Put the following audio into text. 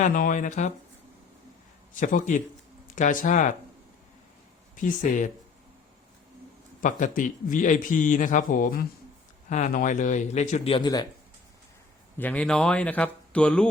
น้อยนะครับ เฉพาะกิจกาชาด พิเศษ ปกติ VIP นะครับผม 5 น้อยเลย เลขชุดเดียวนี่แหละ อย่างน้อยๆนะครับ ตัวลูก